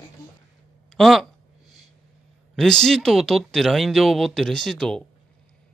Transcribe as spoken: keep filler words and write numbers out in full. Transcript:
あ、レシートを取ってラインで応募って、レシート。